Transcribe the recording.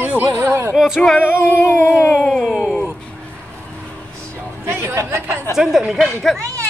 又回来，又回来！哦，出来了哦！在以为你们在看。真的，你看，你看。